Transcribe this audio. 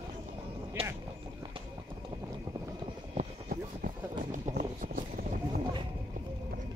Yeah.